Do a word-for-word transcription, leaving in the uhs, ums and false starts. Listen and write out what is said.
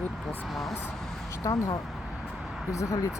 Вид пластмас. Штанга і взагалі.